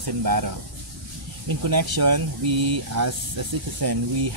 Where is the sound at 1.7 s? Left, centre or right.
Right.